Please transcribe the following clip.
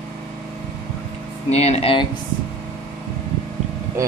2 x.